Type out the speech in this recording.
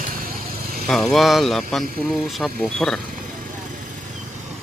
Bawa 80 subwoofer.